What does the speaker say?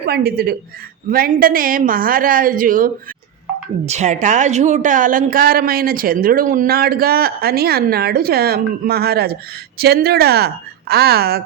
పండితుడు. వెంటనే మహారాజు జటాజూట అలంకారమైన చంద్రుడు ఉన్నాడుగా అని అన్నాడు మహారాజు. చంద్రుడా? ఆ